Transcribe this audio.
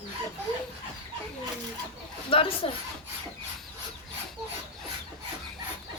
Darısı.